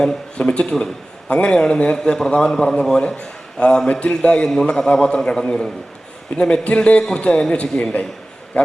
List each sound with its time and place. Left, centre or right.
0.3 s a man's voice: centre